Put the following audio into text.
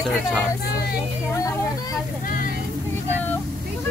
Triceratops.